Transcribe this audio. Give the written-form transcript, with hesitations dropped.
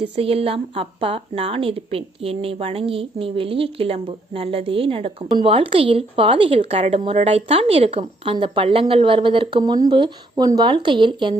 திசையெல்லாம் அப்பா நான் இருப்பேன். என்னை வணங்கி நீ வெளியே கிளம்பு, நல்லதே நடக்கும். உன் வாழ்க்கையில் பாதைகள் கரடு முரடாய்த்தான் இருக்கும். அந்த பள்ளங்கள் வருவதற்கு முன்பு உன் வாழ்க்கையில் எந்த